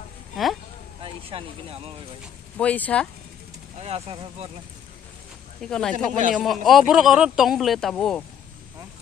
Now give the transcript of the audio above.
Ha? Isha ni bini ama bai. Bo Isha? Ai asar bor na. Iko naithok mani omo. O borok oro tong ble tabo.